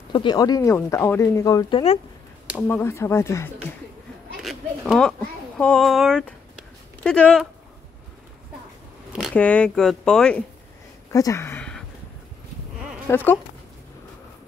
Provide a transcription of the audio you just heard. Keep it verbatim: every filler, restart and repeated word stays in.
저기 어린이 온다. 어린이가 올 때는 엄마가 잡아줘야 돼. 어, hold. 치즈. 오케이, good boy. 가자. Let's go.